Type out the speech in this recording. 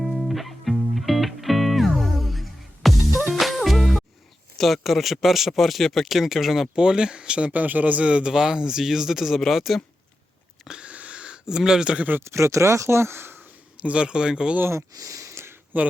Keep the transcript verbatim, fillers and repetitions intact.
Так, коротше, перша партія пекінки вже на полі. Ще, напевно, що рази два з'їздити, забрати. Земля вже трохи протряхла, зверху легенько волога. Зараз.